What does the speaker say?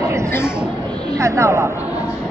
看到了。